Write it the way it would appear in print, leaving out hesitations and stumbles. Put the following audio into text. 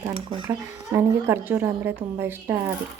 ಅಂದ್ಕೊಂಡ್ರೆ ನನಗೆ ಖರ್ಜೂರ ಅಂದರೆ ತುಂಬ ಇಷ್ಟ, ಅದಕ್ಕೆ.